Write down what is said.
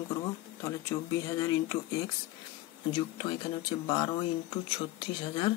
করব, তাহলে 24,000 into x যুক্ত এখানে হচ্ছে 12 ইন্টু 36,000।